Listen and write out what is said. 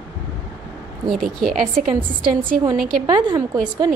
ये देखिए, ऐसे कंसिस्टेंसी होने के बाद हमको इसको